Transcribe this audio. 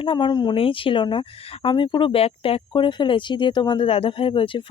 আমার মনেই ছিল না, আমি পুরো ব্যাগ প্যাক করে ফেলেছি। দিয়ে তোমাদের দাদাভাই বলছে।